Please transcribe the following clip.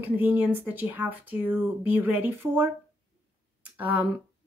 Inconvenience that you have to be ready for.